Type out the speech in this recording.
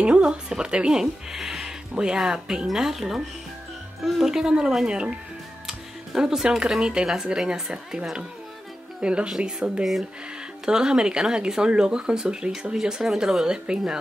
Greñudo, se porte bien. Voy a peinarlo porque cuando lo bañaron no le pusieron cremita y las greñas se activaron en los rizos de él. Todos los americanos aquí son locos con sus rizos y yo solamente lo veo despeinado.